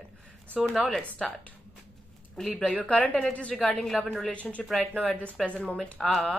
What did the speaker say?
So now let's start. Libra, your current energies regarding love and relationship right now at this present moment are.